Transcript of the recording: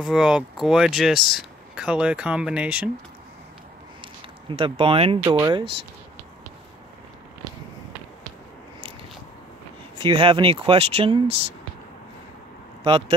Overall gorgeous color combination. The barn doors. If you have any questions about